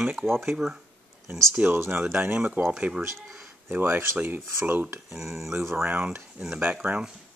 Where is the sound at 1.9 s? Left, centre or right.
Right.